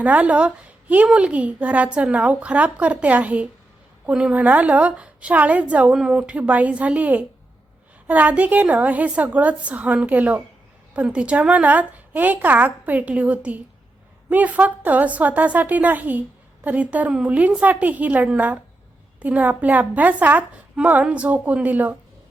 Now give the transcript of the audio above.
म्हणालं, ही मुलगी घराचं नाव खराब करते आहे. कोणी म्हणालं, शाळेत जाऊन मोठी बाई झालीये. राधिकेनं हे सगळंच सहन केलं, पण तिच्या मनात एक आग पेटली होती. मी फक्त स्वतःसाठी नाही, तर इतर मुलींसाठीही लढणार. तिनं आपल्या अभ्यासात मन झोकून दिलं.